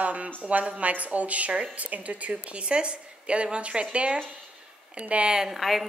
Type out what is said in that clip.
One of Mike's old shirts into two pieces. The other one's right there. And then I'm